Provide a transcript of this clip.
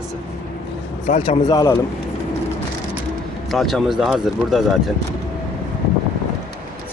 Salçamızı alalım. Salçamız da hazır burada zaten.